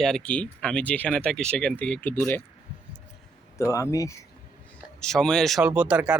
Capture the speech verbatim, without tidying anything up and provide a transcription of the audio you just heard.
আর কি, আমি যেখানে থাকি সেখান থেকে একটু দূরে। তো আমি সময়ের স্বল্পতার কারণে।